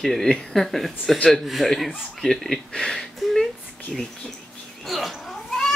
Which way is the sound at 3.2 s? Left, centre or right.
Centre.